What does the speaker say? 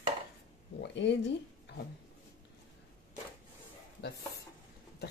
وادي اهو بس.